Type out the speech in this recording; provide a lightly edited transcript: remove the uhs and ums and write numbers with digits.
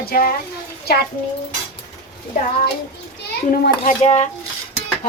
ভাজা, চাটনি, ডাল, চুনো মাছ ভাজা।